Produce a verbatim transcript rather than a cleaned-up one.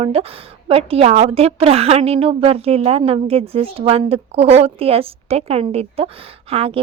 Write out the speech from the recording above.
But ಯಾವುದೇ ಪ್ರಾಣಿನೂ ಬರಲಿಲ್ಲ ನಮಗೆ, ಜಸ್ಟ್ ಒಂದು ಕೋತಿ ಅಷ್ಟೇ ಕಂಡಿತ್ತು. ಹಾಗೆ.